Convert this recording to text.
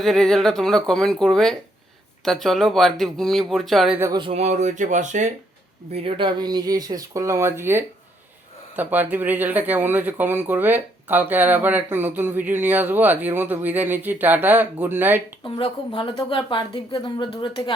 রেজাল্টটা তোমরা কমেন্ট করবে। তা চলো, পারদীপ ঘুমিয়ে পড়ছে, আর এই দেখো সময় রয়েছে পাশে। ভিডিওটা আমি নিজেই শেষ করলাম আজকে। তা পারদীপ রেজাল্টটা কেমন হয়েছে কমেন্ট করবে। কালকে আর আবার একটা নতুন ভিডিও নিয়ে আসবো। আজকের মতো বিদায় নিচ্ছি, tata, good night. তোমরা খুব ভালো থাকো, আর পারদীপকে তোমরা দূরে থেকে।